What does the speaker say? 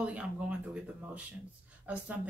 I'm going through the motions of something.